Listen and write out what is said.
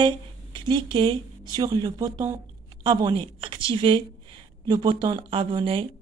Et cliquez sur le bouton abonner. Activez le bouton abonner.